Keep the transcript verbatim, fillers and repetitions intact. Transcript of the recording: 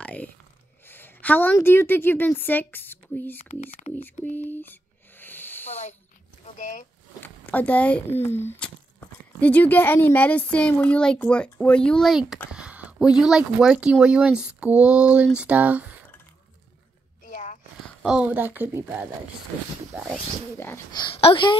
How long do you think you've been sick? Squeeze, squeeze, squeeze, squeeze. For like a day. A day? Mm. Did you get any medicine? Were you like, were, were you like, were you like working? Were you in school and stuff? Yeah. Oh, that could be bad. That just could be bad. That could be bad. Okay.